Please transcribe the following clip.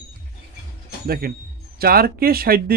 দেখেন 4কে 60 দিয়ে।